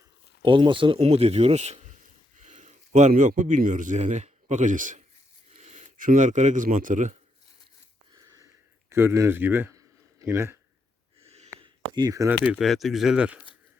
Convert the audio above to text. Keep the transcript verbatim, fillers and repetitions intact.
Olmasını umut ediyoruz. Var mı yok mu bilmiyoruz yani. Bakacağız. Şunlar kara kız mantarı. Gördüğünüz gibi yine iyi, fena değil. Gayet de güzeller.